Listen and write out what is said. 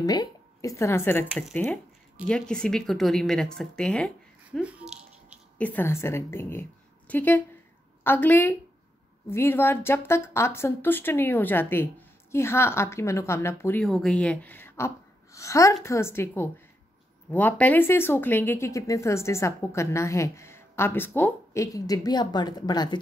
में इस तरह से रख सकते हैं या किसी भी कटोरी में रख सकते हैं, इस तरह से रख देंगे, ठीक है। अगले वीरवार जब तक आप संतुष्ट नहीं हो जाते कि हाँ आपकी मनोकामना पूरी हो गई है, आप हर थर्सडे को, वो आप पहले से ही सोख लेंगे कि कितने थर्सडेज आपको करना है, आप इसको एक एक डिब्बी आप बढ़ाते।